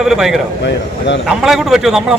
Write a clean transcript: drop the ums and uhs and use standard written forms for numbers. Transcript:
Level ഭയങ്കര. നമ്മളെ കൊണ്ട് പറ്റുമോ? നമ്മൾ.